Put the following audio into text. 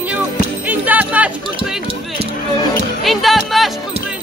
Ainda mais contente fico, ainda mais contente.